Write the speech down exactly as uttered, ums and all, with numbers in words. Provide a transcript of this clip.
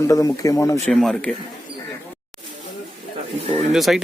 முக்கியமான விஷயமா இருக்குது. இப்போது இந்த சைட்.